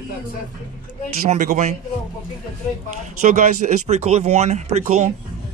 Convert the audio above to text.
Just one big old. So guys, it's pretty cool, everyone. Pretty cool.